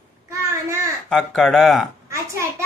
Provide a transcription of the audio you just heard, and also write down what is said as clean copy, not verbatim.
కాన. అక్కడ. అచట.